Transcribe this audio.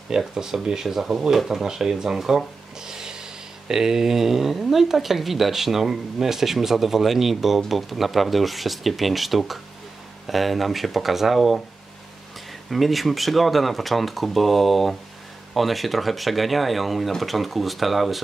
Jak to sobie się zachowuje to nasze jedzonko. No i tak jak widać, no, my jesteśmy zadowoleni, bo naprawdę już wszystkie 5 sztuk nam się pokazało. Mieliśmy przygodę na początku, bo one się trochę przeganiają i na początku ustalały.